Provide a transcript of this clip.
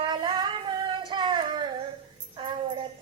माझ्या आवडत.